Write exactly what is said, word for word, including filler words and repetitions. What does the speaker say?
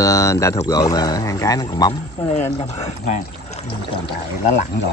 Người ta thục rồi mà hang cái nó còn bóng. Khoan, nó lặn rồi.